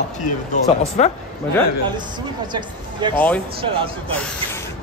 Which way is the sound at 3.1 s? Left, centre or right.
Centre.